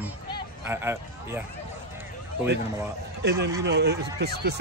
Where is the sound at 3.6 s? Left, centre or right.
Right.